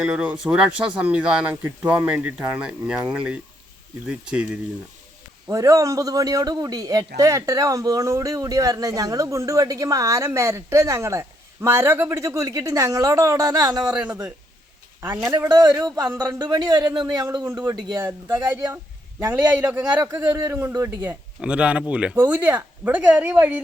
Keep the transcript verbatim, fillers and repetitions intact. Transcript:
ഒരു സുരക്ഷാ സംവിധാനം കിട്ടുവാൻ വേണ്ടിയിട്ടാണ് ഞങ്ങൾ ഇത് ചെയ്തിരിക്കുന്നത്. ഒരു ഒമ്പത് മണിയോട് കൂടി, എട്ട് എട്ടര ഒമ്പത് മണിയോട് കൂടി വരണേ. ഞങ്ങൾ ഗുണ്ട് പൊട്ടിക്കുമ്പോൾ ആന മിരട്ട് ഞങ്ങളെ മരമൊക്കെ പിടിച്ച് കുലുക്കിയിട്ട് ഞങ്ങളോട് ഓടാനാണ് ആന പറയണത്. അങ്ങനെ ഇവിടെ ഒരു പന്ത്രണ്ട് മണി വരെ നിന്ന് ഞങ്ങൾ ഗുണ്ട് പൊട്ടിക്കുക. എന്താ കാര്യം? ഞങ്ങൾ ഈ അയലോക്കക്കാരൊക്കെ കയറി വരും ഗുണ്ട് പൊട്ടിക്കാൻ. എന്നിട്ട് ആന പോവില്ലേ? പോവില്ല. ഇവിടെ കയറി വഴിയിൽ.